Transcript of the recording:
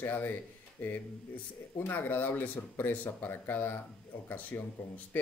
Sea de una agradable sorpresa para cada ocasión con usted.